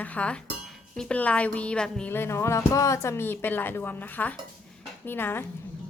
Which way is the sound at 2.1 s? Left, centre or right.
Left.